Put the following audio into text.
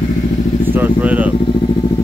Starts right up.